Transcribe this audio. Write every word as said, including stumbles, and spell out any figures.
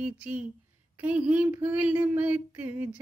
जी, कहीं भूल मत।